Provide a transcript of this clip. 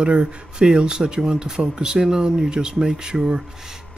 Other fields that you want to focus in on, you just make sure.